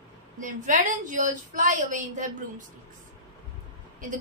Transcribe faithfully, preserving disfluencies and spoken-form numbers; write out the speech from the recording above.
Then Fred and George fly away in their broomsticks. In the